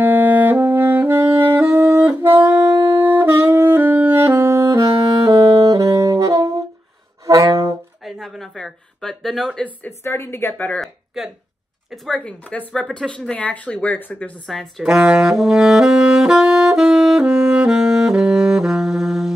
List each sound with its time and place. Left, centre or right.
0.0 s saxophone: right
8.0 s speech: centre
9.8 s a woman's voice: left
11.2 s speech: centre
12.2 s speech: centre
14.5 s speech: centre
14.9 s saxophone: centre